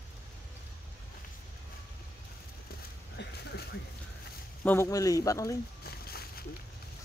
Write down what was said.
មើលមុខមេលីបាត់អស់លីង។